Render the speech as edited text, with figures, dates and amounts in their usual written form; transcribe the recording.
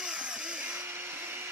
(no speech)